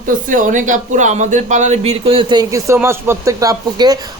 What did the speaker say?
অনেক আপুরা আমাদের পার্লারে ভিড় করে, thank you so much প্রত্যেকটা আপুকে।